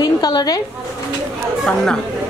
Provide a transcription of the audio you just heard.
Green কালারের পান্না।